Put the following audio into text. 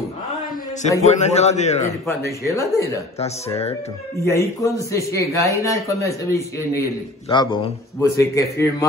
Aí eu Você põe na geladeira. boto ele para na geladeira. Tá certo. E aí quando você chegar aí, nós começamos a mexer nele. Tá bom. Você quer firmar?